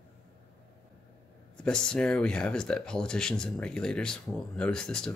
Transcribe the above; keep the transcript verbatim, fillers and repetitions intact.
The best scenario we have is that politicians and regulators will notice this development.